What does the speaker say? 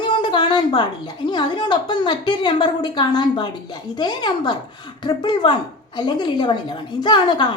കൊണ്ട് കാണാൻ പാടില്ല. ഇനി അതിനോടൊപ്പം മറ്റൊരു നമ്പർ കൂടി കാണാൻ പാടില്ല. ഇതേ നമ്പർ 111 അല്ലെങ്കിൽ 1111 ഇതാണ്.